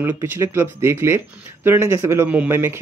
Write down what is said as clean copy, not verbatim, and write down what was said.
हम लोग पिछले क्लब्स देख ले तो उन्होंने जैसे लोग मुंबई में।